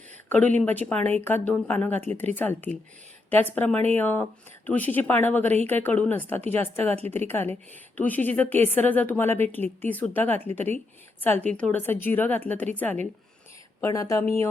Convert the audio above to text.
कडुलिंबाची पानं एखाद दोन पानं घातली तरी चालतील. त्याचप्रमाणे तुळशीची पानं वगैरे ही काही कडू नसतात, ती जास्त घातली तरी चालेल. तुळशीची जर केसरं जर तुम्हाला भेटली, ती सुद्धा घातली तरी चालतील. थोडंसं जिरं घातलं तरी चालेल. पण आता मी